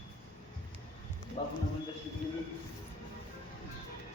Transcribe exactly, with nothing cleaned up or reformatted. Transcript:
બાપુના પણ દર્શન કરી.